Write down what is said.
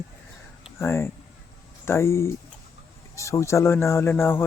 হ্যাঁ, তাই শৌচালয় না হলে না হয়।